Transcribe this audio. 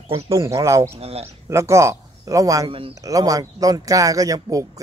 กวางตุ้งของเรา นั่นแหละ แล้วก็ระหว่างต้นกล้าก็ยังปลูก